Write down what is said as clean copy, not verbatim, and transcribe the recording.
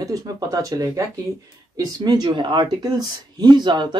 तो इसमें पता चलेगा कि इसमें जो है आर्टिकल्स ही ज्यादातर।